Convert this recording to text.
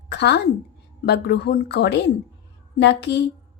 খান বা গ্রহণ করেন, নাকি?